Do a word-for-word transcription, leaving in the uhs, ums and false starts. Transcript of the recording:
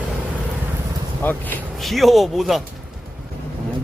아, 귀- 귀여워, 모자.